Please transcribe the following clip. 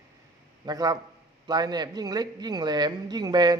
นะครับ ปลายแหนบยิ่งเล็กยิ่งแหลม ยิ่งแบน